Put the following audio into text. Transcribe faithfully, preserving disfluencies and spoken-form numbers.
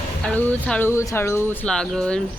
हळूच हळूच हळूच लागन.